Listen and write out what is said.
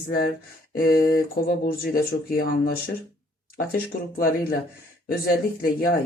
İkizler, Kova burcuyla çok iyi anlaşır. Ateş gruplarıyla özellikle yay.